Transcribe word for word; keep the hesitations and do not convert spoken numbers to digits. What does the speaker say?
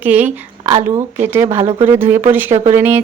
আলু কেটে ভালো করে ধুয়ে পরিষ্কার করে নিয়ে।